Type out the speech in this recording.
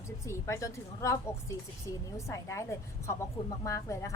34 ไปจนถึงรอบอก 44 นิ้วใส่ได้เลย ขอบพระคุณมากๆเลยนะคะ